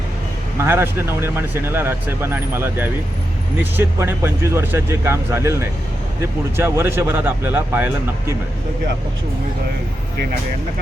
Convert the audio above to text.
महाराष्ट्र नवनिर्माण सेनेला, राजसाहेबांना आणि मला द्यावी. निश्चितपणे 25 वर्षात जे काम झालेलं नाही ते पुढच्या वर्षभरात आपल्याला पाहायला नक्की मिळेल. तर जे अपक्ष उमेदवार देणारे यांना.